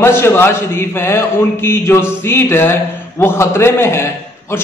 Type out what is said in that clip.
शहबाज शरीफ हैं, उनकी जो सीट है वो ख़तरे में है और।